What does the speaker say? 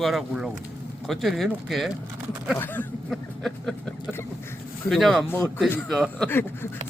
가라 굴라고. 겉절이 해놓게. 그냥 안 먹을 테니까.